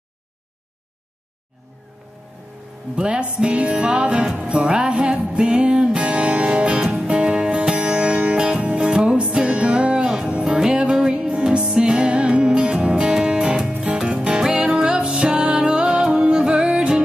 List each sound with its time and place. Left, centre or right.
3.0 s music: right